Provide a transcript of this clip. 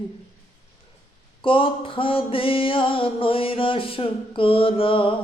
কথা দিয়া নৈরাশ করা।